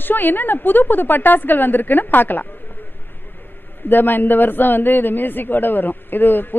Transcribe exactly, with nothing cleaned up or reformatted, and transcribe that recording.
வருஷம் என்னென்ன புது புது பட்டாசுகள் வந்திருக்குன்னு பார்க்கலாம். இந்த இந்த வருஷம் வந்து இது மியூசிக்கோட வரும். இது.